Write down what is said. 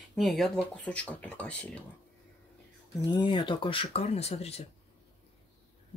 Не, я два кусочка только осилила. Не, такая шикарная, смотрите.